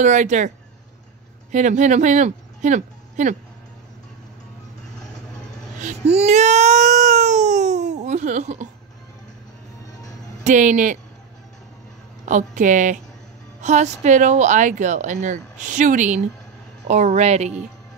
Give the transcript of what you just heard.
Right there. Hit him, hit him, hit him, hit him, hit him. No! Dang it. Okay. Hospital I go, and they're shooting already.